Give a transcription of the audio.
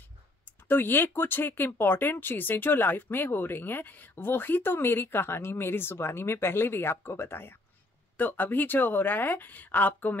तो ये कुछ एक इम्पॉर्टेंट चीज़ें जो लाइफ में हो रही हैं, वही तो मेरी कहानी मेरी ज़ुबानी में पहले भी आपको बताया। तो अभी जो हो रहा है आपको।